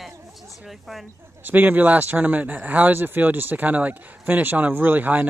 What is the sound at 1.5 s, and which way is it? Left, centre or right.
Speech, right.